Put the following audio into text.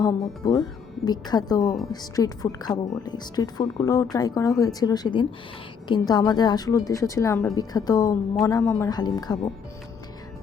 মোহাম্মদপুর বিখ্যাত street food খাবো বলে। স্ট্রিট ফুডগুলো ট্রাই করা হয়েছিল সেদিন, কিন্তু আমাদের আসল উদ্দেশ্য ছিল আমরা বিখ্যাত মনা মামার হালিম খাবো।